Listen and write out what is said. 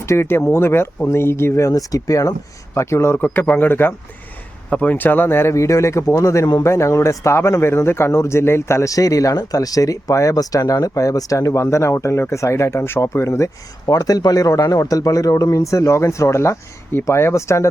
കിട്ടിയ 3 പേർ ഒന്ന് ഈ ഗിവ് ഒന്ന് സ്കിപ്പ് ചെയ്യണം, ബാക്കിയുള്ളവർക്കൊക്കെ പങ്കെടുക്കാം. അപ്പോൾ ഇൻഷാല്ലാ നേരെ വീഡിയോയിലേക്ക് പോകുന്നതിന് മുമ്പേ ഞങ്ങളുടെ സ്ഥാപനം വരുന്നത് കണ്ണൂർ ജില്ലയിൽ തലശ്ശേരിയിലാണ്. തലശ്ശേരി പഴയ ബസ് സ്റ്റാൻഡാണ്. പഴയ ബസ് സ്റ്റാൻഡ് വന്ദന ഹോട്ടലിലൊക്കെ സൈഡായിട്ടാണ് ഷോപ്പ് വരുന്നത്. ഓടത്തിൽപ്പള്ളി റോഡാണ്. ഓടത്തിൽപ്പള്ളി റോഡ് മീൻസ് ലോഗൻസ് റോഡല്ല. ഈ പഴയ ബസ് സ്റ്റാൻഡ്.